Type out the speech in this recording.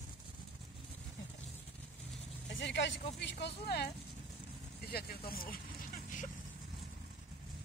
Já si říkal, že si koupíš kozu, ne? Když já ti o tom mluvím.